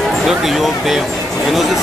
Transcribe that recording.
Creo que yo veo, porque no sé.